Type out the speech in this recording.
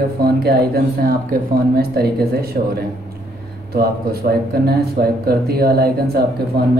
Phone के icons हैं आपके फ़ोन में इस तरीके से शो हो रहे हैं। तो आपको स्वाइप करना है, स्वाइप करते ही ऑल आइकन्स आपके फ़ोन में।